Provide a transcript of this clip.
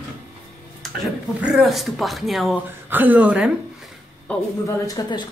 Żeby po prostu pachniało chlorem. O, umywaleczka też.